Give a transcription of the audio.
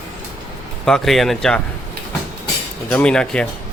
ભાખરી અને ચા જમી નાખીએ.